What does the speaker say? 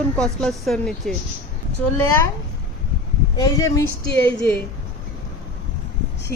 কসলাসের নিচে চলে আয়। এই যে মিষ্টি, এই যে।